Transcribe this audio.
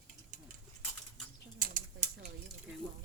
ไปเสยอยู่กับ แกงบ่